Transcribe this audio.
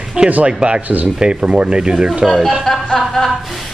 Kids like boxes and paper more than they do their toys.